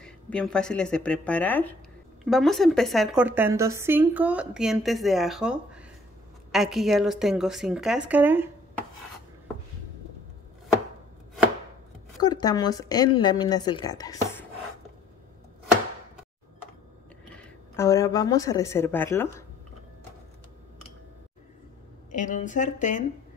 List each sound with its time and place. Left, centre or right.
0.0 s a woman's voice: centre
12.2 s speech: centre
17.3 s speech: centre
22.1 s speech: left